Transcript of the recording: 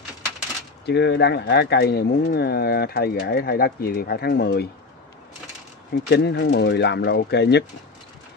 Chứ đáng lẽ cây này muốn thay rễ thay đất gì thì phải tháng 10, tháng 9, tháng 10 làm là ok nhất.